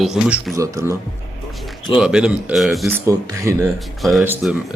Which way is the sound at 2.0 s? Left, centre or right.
Centre.